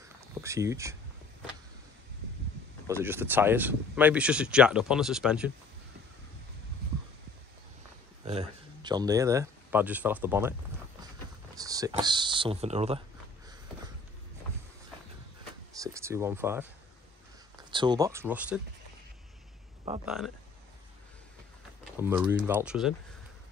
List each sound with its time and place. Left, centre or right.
0.4 s speech: centre
2.9 s speech: centre
8.3 s speech: centre
11.5 s a sound: centre
15.7 s a sound: centre
17.6 s speech: centre
20.1 s speech: centre
21.9 s speech: centre